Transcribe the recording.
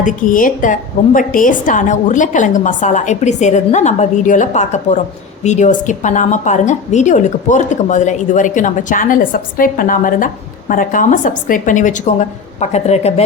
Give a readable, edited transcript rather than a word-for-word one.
அதுக்கு ஏற்ற ரொம்ப டேஸ்டான உருளைக்கிழங்கு மசாலா எப்படி செய்கிறதுன்னு தான் நம்ம வீடியோவில் பார்க்க போகிறோம். வீடியோ ஸ்கிப் பண்ணாமல் பாருங்கள். வீடியோவுக்கு போகிறதுக்கு முதல்ல இது வரைக்கும் நம்ம சேனலை சப்ஸ்கிரைப் பண்ணாமல் இருந்தால் மறக்காமல் சப்ஸ்கிரைப் பண்ணி வச்சுக்கோங்க. பக்கத்தில் இருக்க பெல்